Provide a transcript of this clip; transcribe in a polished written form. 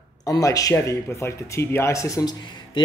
Unlike Chevy with like the TBI systems, they